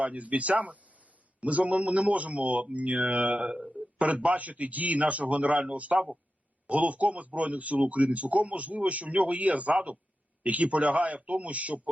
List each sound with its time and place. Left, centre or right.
0.0 s a man's voice: right